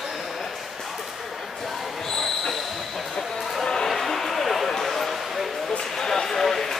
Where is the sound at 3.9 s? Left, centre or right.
Centre.